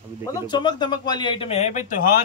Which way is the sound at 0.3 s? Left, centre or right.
Centre.